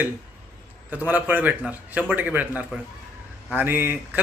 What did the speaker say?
तर तुम्हाला फळ भेटणार, 100% भेटणार फळ. आणि खरं.